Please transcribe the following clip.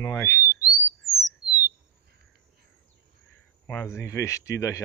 Umas investidas.